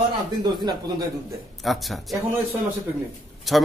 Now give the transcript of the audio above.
8 দিন 10 দিন আগ পর্যন্ত দুধ দেয়। আচ্ছা আচ্ছা। এখন ওই 6 মাসের প্রেগনেন্ট। 6।